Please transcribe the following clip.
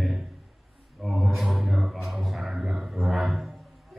Nombo to ina lako sarang dua ketua.